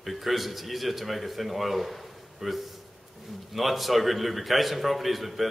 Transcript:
Because it's easier to make a thin oil with not so good lubrication properties, but